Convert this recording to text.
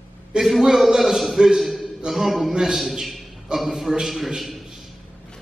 If you will, let us visit the humble message of the first Christmas.